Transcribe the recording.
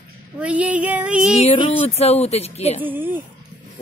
Дерутся уточки.